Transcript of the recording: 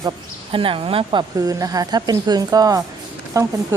กับผนังมากกว่าพื้นนะคะ ถ้าเป็นพื้นก็ต้องเป็นพื้น